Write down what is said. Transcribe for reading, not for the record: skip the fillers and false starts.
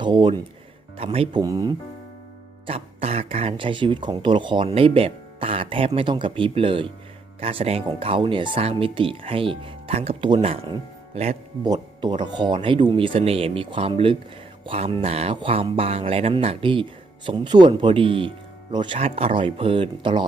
โทนทำให้ผม จับตาการใช้ชีวิตของตัวละครได้แบบตาแทบไม่ต้องกระพริบเลย การแสดงของเขาเนี่ยสร้างมิติให้ทั้งกับตัวหนัง และบทตัวละครให้ดูมีเสน่ห์มีความลึก ความหนาความบางและน้ำหนักที่สมส่วนพอดี รสชาติอร่อยเพลินตลอด